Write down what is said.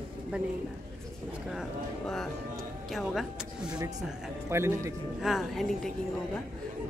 बनेगा, उसका क्या होगा? हाँ, हैंडिंग टेकिंग होगा।